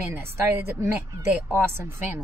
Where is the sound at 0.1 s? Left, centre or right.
Right.